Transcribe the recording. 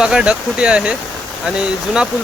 बघा, ढगफुटी आहे आणि जुना पूल.